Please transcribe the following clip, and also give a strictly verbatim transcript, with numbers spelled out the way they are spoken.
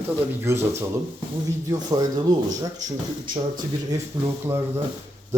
Da bir göz atalım. Bu video faydalı olacak çünkü üç artı bir F bloklarda.